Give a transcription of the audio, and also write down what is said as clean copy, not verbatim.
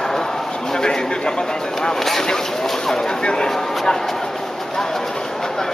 Muy bien, muy bien. Vamos, vamos.